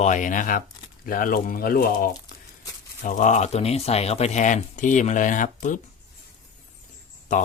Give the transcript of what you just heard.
อยๆนะครับ แล้วลมมันก็รั่วออก เราก็เอาตัวนี้ใส่เข้าไปแทนที่มันเลยนะครับปุ๊บ